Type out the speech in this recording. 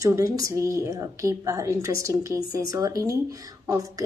Students, we keep our interesting cases or any of